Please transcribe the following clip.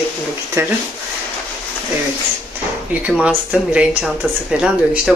Bu gitarı. Evet. Yüküm azdı. Miray'ın çantası falan dönüşte.